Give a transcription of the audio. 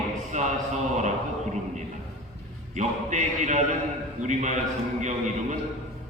역사서라고 부릅니다. 역대기라는 우리말 성경 이름은